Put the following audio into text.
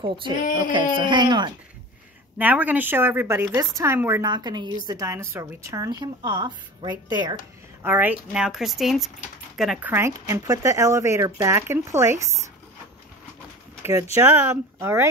Cool too. Okay, so hang on. Now we're going to show everybody. This time we're not going to use the dinosaur. We turn him off right there. All right, now Christine's going to crank and put the elevator back in place. Good job. All right.